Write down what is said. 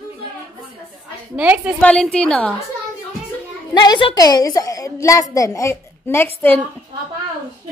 Next is Valentino. No, it's okay. It's last then. Next in.